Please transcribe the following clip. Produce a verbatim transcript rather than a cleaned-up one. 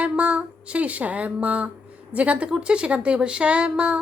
শ্যামা, সেই শ্যামা যেখান থেকে উঠছে সেখান থেকে এবার শ্যামা।